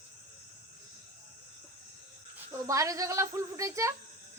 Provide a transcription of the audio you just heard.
তো বাইরে যেগুলো ফুল ফুটেছে।